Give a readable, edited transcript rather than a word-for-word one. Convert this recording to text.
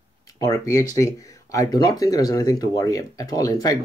or a PhD, I do not think there is anything to worry at all. In fact,